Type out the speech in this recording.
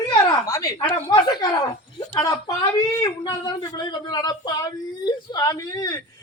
மாமி. அட மோசக்காரா, அட பாவி, உன்னால்தான் இந்த விலை வந்து. அட பாவி சுவாமி.